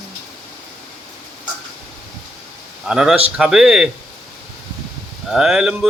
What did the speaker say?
আনারস খাবে? এই লম্বু।